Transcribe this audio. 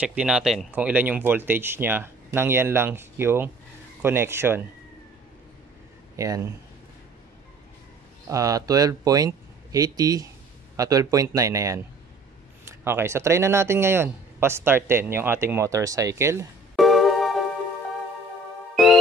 Check din natin kung ilan yung voltage niya nang yan lang yung connection. Ayan. 12.80, 12.9, ayan. Okay, so try na natin ngayon. Pa-startin yung ating motorcycle.